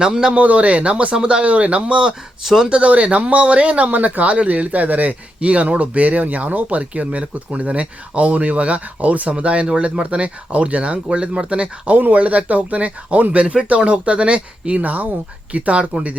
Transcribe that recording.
ನಮ್ಮದವರೇ, ನಮ್ಮ ಸಮುದಾಯದವರೇ, ನಮ್ಮ ಸ್ವಂತದವರೇ, ನಮ್ಮವರೇ ನಮ್ಮನ್ನು ಕಾಲೆಳೆದು ಎಳಿತಾ ಇದ್ದಾರೆ. ಈಗ ನೋಡು, ಬೇರೆಯವನು ಯಾವನೋ ಪರಕಿಯವನ ಮೇಲೆ ಕೂತ್ಕೊಂಡಿದ್ದಾನೆ. ಅವನು ಇವಾಗ ಅವ್ರ ಸಮುದಾಯನ ಒಳ್ಳೇದು ಮಾಡ್ತಾನೆ, ಅವ್ರ ಜನಾಂಗಕ್ಕೆ ಒಳ್ಳೇದು ಮಾಡ್ತಾನೆ, ಅವನು ಒಳ್ಳೇದಾಗ್ತಾ ಹೋಗ್ತಾನೆ, ಅವ್ನು ಬೆನಿಫಿಟ್ ತೊಗೊಂಡು ಹೋಗ್ತಾ ಇದ್ದಾನೆ. ಈಗ ನಾವು ಕಿತ್ತಾಡ್ಕೊಂಡಿದ್ದೀವಿ.